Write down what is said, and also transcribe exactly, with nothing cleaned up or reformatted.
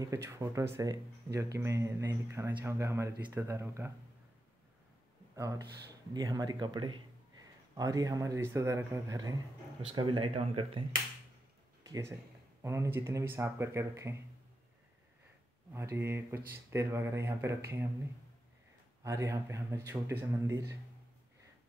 ये कुछ फ़ोटोज़ है जो कि मैं नहीं दिखाना चाहूँगा हमारे रिश्तेदारों का। और ये हमारे कपड़े और ये हमारे रिश्तेदारों का घर है, उसका भी लाइट ऑन करते हैं कैसे उन्होंने जितने भी साफ़ करके रखे हैं। और ये कुछ तेल वगैरह यहाँ पे रखे हैं हमने। और यहाँ पे हमारे छोटे से मंदिर।